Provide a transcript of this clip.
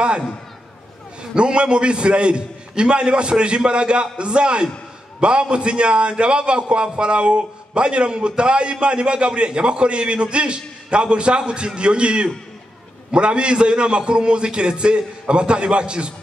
Ni umwe mu Bisirayeli. Imana ibashoreje imbaraga zayo, bambutse inyanja bava kwa Farawo, banyura mu butayu, Imana ibagaburiye, yabakoreye ibintu byinshi. Ntabwo nshaka gutinda iyo ngiyo, murabizi, ayo ni amakuru muzi, keretse abatari bakizwa.